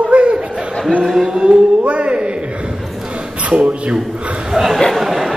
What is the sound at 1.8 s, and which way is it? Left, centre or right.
Speech, right.